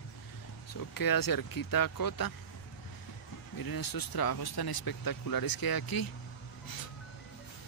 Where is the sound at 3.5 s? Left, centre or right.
Left.